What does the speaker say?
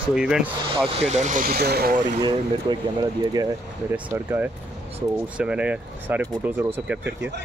तो इवेंट्स आज के डन हो चुके हैं और ये मेरे को एक कैमरा दिया गया है, मेरे सर का है। सो उससे मैंने सारे फ़ोटोज़ और वो सब कैप्चर किए।